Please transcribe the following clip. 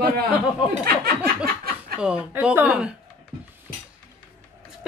Oh, Ito. Coconut.